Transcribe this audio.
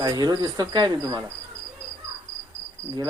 Hero दिसतो काय मी तुम्हाला? गेला.